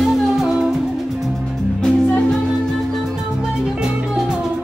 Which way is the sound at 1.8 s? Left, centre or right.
Centre.